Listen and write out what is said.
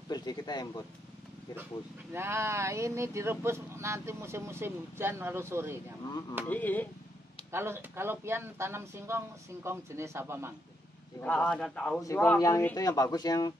Pil dikit embot direbus. Nah, ini direbus nanti musim-musim hujan kalau sore. Iya. Kalau pian tanam singkong, singkong jenis apa, Mang? Ada tahu. Singkong yang itu yang bagus yang.